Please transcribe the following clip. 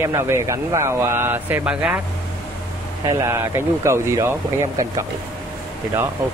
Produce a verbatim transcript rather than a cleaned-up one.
Em nào về gắn vào uh, xe ba gác hay là cái nhu cầu gì đó của anh em cần cẩu thì đó, ok.